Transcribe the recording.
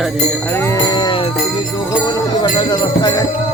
आणि तुम्ही दोघं पण रस्ता काय?